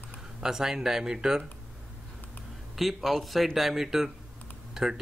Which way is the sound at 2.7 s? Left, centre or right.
Centre.